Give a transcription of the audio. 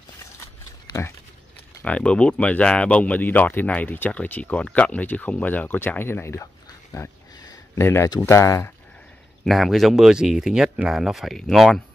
Này. Đấy, bơ bút mà ra bông mà đi đọt thế này thì chắc là chỉ còn cọng đấy chứ không bao giờ có trái thế này được. Đấy. Nên là chúng ta làm cái giống bơ gì thứ nhất là nó phải ngon.